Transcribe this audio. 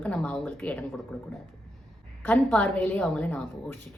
நம்ம அவங்களுக்கு இடம் கொடுக்கக்கூடாது. கண் பார்வையிலேயே அவங்கள நம்ம போஷிக்கணும்.